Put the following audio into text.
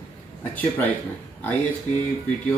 अच्छे प्राइस में। आइए इसकी वीडियो।